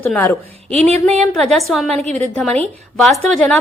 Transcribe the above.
ఈ నిర్ణయం ప్రజాస్వామ్యానికి విరుద్ధమని, వాస్తవ జనాభా.